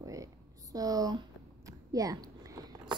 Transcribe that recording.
Wait, so yeah.